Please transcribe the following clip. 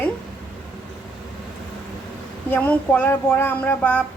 যেমন কলার বড়া আমরা বা